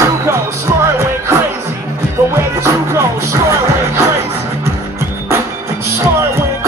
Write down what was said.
You go? Smart went crazy. But where did you go? Smart went crazy. Smart went.